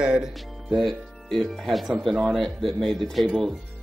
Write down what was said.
That it had something on it that made the table